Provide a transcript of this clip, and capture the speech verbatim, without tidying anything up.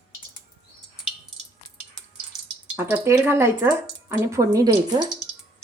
आता तेल घालायचं आणि फोडणी द्यायचं.